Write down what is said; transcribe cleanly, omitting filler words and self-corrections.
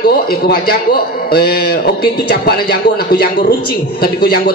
Janggo, ya ko majjanggo, oke tu cappa'na janggo, na ko janggo runcing, tapi ko janggo